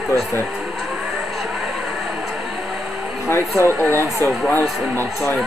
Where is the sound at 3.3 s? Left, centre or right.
Left.